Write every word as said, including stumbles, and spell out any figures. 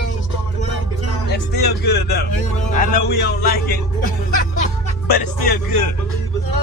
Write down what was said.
That's still good though. I know we don't like it, but it's still good.